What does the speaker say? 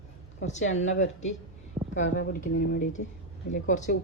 കുറച്ച് എണ്ണ പുരട്ടി കറ പിടിക്കുന്നതിന് വേണ്ടിയിട്ട് ഇതിൽ കുറച്ച്.